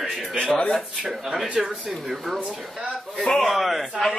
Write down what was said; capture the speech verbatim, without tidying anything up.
Scotty? That's true. Haven't you ever seen New Girl? Four.